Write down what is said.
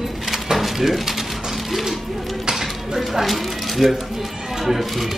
Thank you. First time. Yes. Yes.